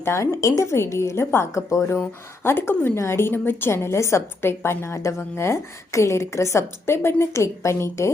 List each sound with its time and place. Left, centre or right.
0.0 s a woman's voice: left